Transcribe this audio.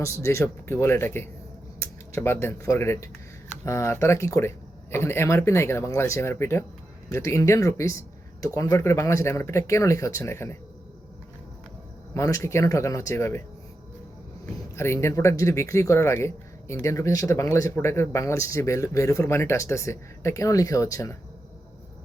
যেসব কী বলে এটাকে, আচ্ছা বাদ দেন, ফরগেট ইট। তারা কি করে এখানে এমআরপি নাই কেন? বাংলাদেশে এমআরপিটা যেহেতু ইন্ডিয়ান রুপিস, তো কনভার্ট করে বাংলাদেশের এমআরপিটা কেন লেখা হচ্ছে না এখানে? মানুষকে কেন ঠকানো হচ্ছে এভাবে? আর ইন্ডিয়ান প্রোডাক্ট যদি বিক্রি করার আগে ইন্ডিয়ান রুপিসের সাথে বাংলাদেশের প্রোডাক্টের বাংলাদেশের যে ভ্যালু ফর মানিটা আসতেছে, এটা কেন লেখা হচ্ছে না?